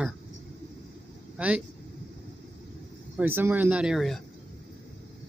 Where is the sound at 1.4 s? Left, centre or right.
Centre.